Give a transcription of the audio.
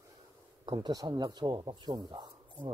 금태산 약초 박주호입니다. 오늘.